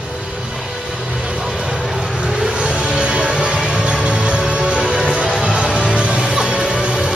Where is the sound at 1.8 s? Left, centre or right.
Centre.